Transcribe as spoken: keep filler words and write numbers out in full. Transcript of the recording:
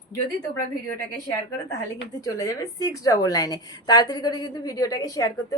যদি তোমরা ভিডিওটাকে শেয়ার করো, তাহলে কিন্তু চলে যাবে সিক্স ডবল নাইনে। তাড়াতাড়ি করে কিন্তু ভিডিওটাকে শেয়ার করতে।